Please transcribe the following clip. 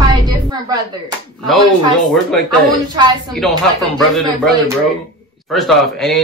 Try a different brother. No, don't work like that. I want to try some. You don't hop from brother to brother, bro. First off,